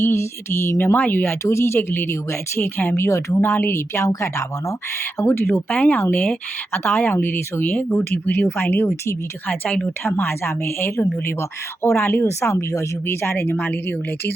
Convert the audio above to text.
ဒီမြန်မာရိုးရာကြိုးကြီးချိတ်ကလေးတွေကိုပဲအခြေခံပြီးတော့ဒူးနာလေးတွေပြောင်းခတ်တာပေါ့နော်။အခုဒီလိုပန်းရောင်နဲ့အသားရောင်လေးတွေဆိုရင်အခုဒီဗီဒီယိုဖိုင်လေးကိုကြည့်ပြီးတခါကြိုက်လို့ထပ်မှာကြမယ်အဲလိုမျိုးလေးပေါ့။အော်ဒါလေးကိုစောင့်ပြီးတော့ယူပေးကြတဲ့ညီမလေးတွေကိုလည်းကျေး